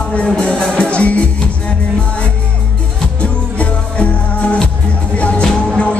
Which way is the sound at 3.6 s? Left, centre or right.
Left.